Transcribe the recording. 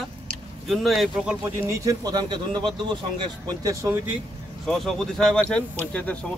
জন্য এই প্রকল্প যে নিয়েছেন প্রধানকে ধন্যবাদ দেবো। সঙ্গে পঞ্চায়েত সমিতি সহসভাপতি সাহেব আছেন, পঞ্চায়েতের সমস্ত।